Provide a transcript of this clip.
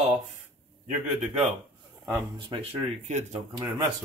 Off, you're good to go. Just make sure your kids don't come in and mess with